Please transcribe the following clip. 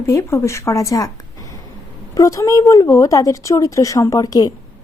প্রবেশ করা যাক। প্রথমেই বলবো তাদের চরিত্র সম্পর্কে।